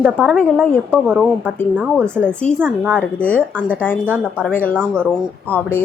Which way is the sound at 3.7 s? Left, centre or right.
Centre.